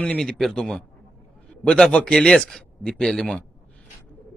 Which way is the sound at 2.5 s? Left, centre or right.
Centre.